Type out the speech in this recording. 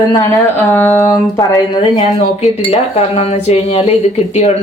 എന്നാണ് പറയുന്നത്. ഞാൻ നോക്കിയിട്ടില്ല, കാരണം എന്ന് വെച്ച് കഴിഞ്ഞാൽ ഇത് കിട്ടിയ.